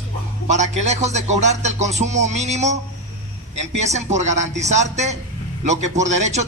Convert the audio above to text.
Para que lejos de cobrarte el consumo mínimo, empiecen por garantizarte lo que por derecho.